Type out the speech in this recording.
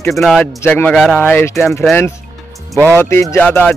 कितना जगमगा रहा है इस टाइम फ्रेंड्स, बहुत ही ज़्यादा।